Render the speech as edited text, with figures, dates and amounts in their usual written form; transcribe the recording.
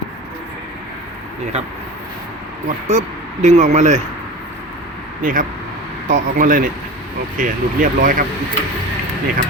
นี่ครับ กดปุ๊บดึงออกมาเลย นี่ครับ ต่อออกมาเลยนี่โอเค หลุดเรียบร้อยครับ นี่ครับ